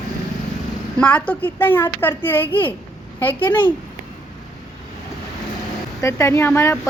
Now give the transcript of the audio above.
माँ तो कितना याद करती रहेगी, है की नहीं? तर त्यांनी आम्हाला.